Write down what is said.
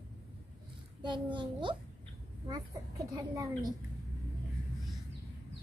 Dan yang ni masuk ke dalam ni.